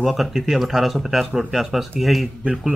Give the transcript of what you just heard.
हुआ करती थी, अब 1850 करोड़ के आसपास की है। ये बिल्कुल।